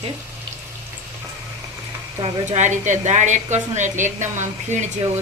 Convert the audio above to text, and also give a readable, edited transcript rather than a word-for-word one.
તો આપણે જો આ રીતે દાળ એડ કરશું ને એટલે એકદમ આમ ફીણ જેવું.